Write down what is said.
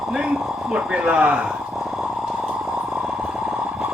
1หมดเวลา